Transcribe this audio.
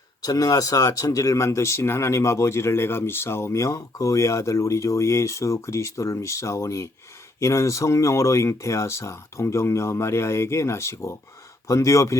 전능하사 천지를 만드신 하나님 아버지를 내가 믿사오며 그의 아들 우리 주 예수 그리스도를 믿사오니 이는 성령으로 잉태하사 동정녀 마리아에게 나시고 본디오.